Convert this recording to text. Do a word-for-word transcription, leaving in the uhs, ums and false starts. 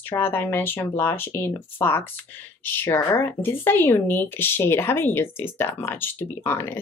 Extra Dimension Blush in Fox Sure. This is a unique shade. I haven't used this that much, to be honest.